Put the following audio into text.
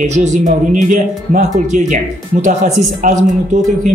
Joze Mourinyoga ma'qul kelgan. Mutaxassis Azmuni Tottenhem.